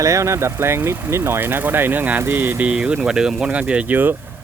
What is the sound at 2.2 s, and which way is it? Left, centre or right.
Speech, right.